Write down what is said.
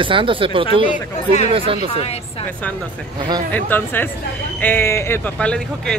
Besándose, pero tú besándose. Besándose. Ajá. Entonces, el papá le dijo que